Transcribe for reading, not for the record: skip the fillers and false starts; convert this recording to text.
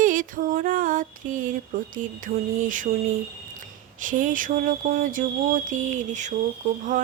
রাত্রির প্রতিধ্বনি শুনি, শেষ হলো কোনো যুবতীর শোক।